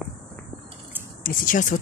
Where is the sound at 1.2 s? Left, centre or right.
Left.